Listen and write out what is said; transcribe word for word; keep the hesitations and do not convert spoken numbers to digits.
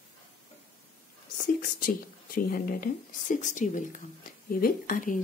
sixty. three hundred sixty will come. We will arrange.